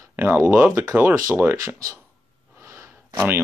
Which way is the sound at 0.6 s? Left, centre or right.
Right.